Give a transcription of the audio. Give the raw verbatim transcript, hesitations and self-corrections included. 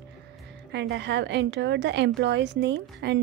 And I have entered the employee's name and